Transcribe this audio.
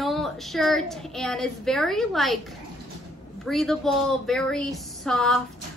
Shirt, and it's very like breathable, very soft.